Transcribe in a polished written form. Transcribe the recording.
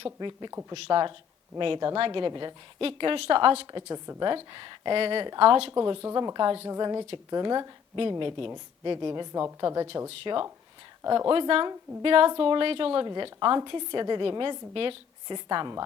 Çok büyük bir kopuşlar meydana gelebilir. İlk görüşte aşk açısıdır. Aşık olursunuz ama karşınıza ne çıktığını bilmediğimiz dediğimiz noktada çalışıyor. O yüzden biraz zorlayıcı olabilir. Antisya dediğimiz bir sistem var.